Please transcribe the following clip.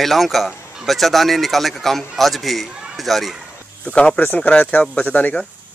महिलाओं का बच्चादानी निकालने का काम आज भी जारी है। तो कहाँ ऑपरेशन कराए थे आप बच्चेदानी का?